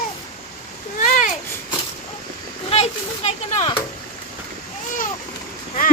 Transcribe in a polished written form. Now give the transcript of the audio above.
Ngai. Ngai si ngai kena.